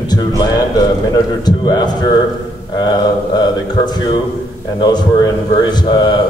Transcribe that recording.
To land a minute or two after the curfew, and those were in very